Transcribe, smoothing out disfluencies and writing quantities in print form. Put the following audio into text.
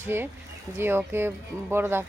যে ওকে বড়।